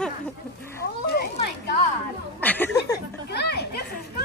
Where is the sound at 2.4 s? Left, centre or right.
Centre.